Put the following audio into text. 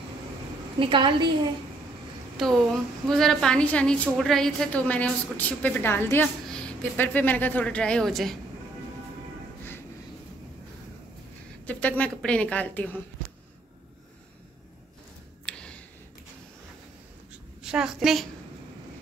निकाल दी है। तो वो ज़रा पानी शानी छोड़ रही थे तो मैंने उसको टिश्यू पे डाल दिया, पेपर पे। मैंने कहा थोड़ा ड्राई हो जाए जब तक मैं कपड़े निकालती हूँ। शाख्त ने।